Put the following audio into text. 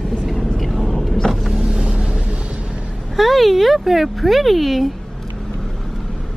This guy's getting a little persistent. Hi, you're very pretty.